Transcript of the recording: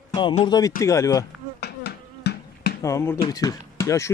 Tamam, burada bitti galiba. Tamam, burada bitiyor. Ya şu